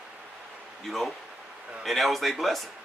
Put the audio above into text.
You know? And that was their blessing.